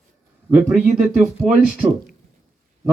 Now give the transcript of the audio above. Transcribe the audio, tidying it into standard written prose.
Ви приїдете в Польщу.